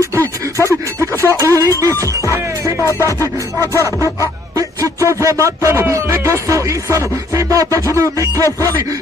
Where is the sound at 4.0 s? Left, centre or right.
Right.